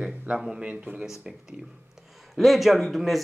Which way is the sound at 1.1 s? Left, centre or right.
Centre.